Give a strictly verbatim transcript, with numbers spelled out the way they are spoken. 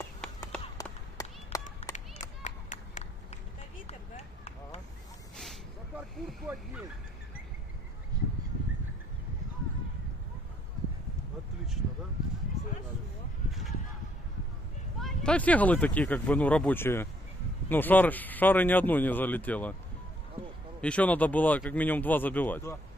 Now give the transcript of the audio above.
Это ветер, да? Ага. Захар, куртку одень. Отлично, да? Сыграли. Да все голы такие, как бы, ну, рабочие. Ну, шар, шары ни одной не залетело. Еще надо было как минимум два забивать. Да.